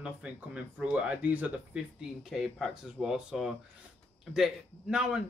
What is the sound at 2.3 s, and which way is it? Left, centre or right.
Speech, centre.